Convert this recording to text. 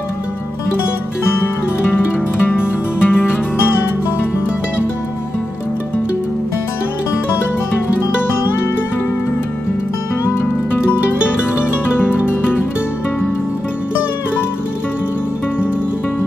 (no speech)